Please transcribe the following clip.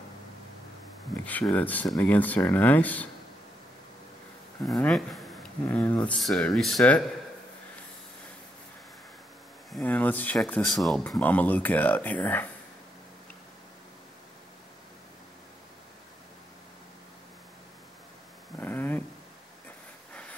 Make sure that's sitting against there nice. All right, and let's reset. And let's check this little Mamaluke out here. All right.